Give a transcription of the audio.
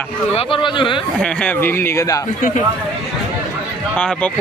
વાપરવા જો હે. ભીમની ગદા. હા, પપ્પુ.